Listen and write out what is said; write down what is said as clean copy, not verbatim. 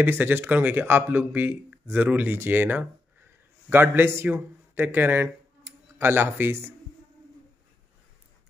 भी सजेस्ट करूँगा कि आप लोग भी ज़रूर लीजिए ना। God bless you, take care and अल्लाह हाफिज़।